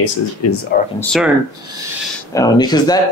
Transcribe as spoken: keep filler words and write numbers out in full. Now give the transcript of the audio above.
Is, is our concern, um, because that.